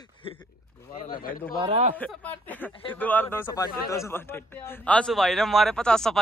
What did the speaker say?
दोबारा ले भाई, दोबारा। दोबारा दो सपाटे, दो सपाटे। आंसू भाई ने मारे 50 सपाटे।